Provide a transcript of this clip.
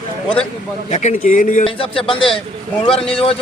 ఉదయం ఎక్కడి నుంచి ఏ నియోజక సిబ్బంది మూడువారి నియోజకవర్గం.